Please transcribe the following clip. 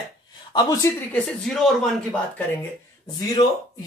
अब उसी तरीके से 0 और 1 की बात करेंगे, 0।